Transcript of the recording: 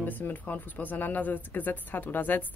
Ein bisschen mit Frauenfußball auseinandergesetzt hat oder setzt.